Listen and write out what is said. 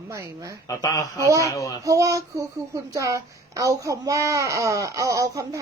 ใหม่ไหม เอาตา เพราะว่า เอา เพราะว่าคือคุณจะเอาคำว่าเอาคำถาม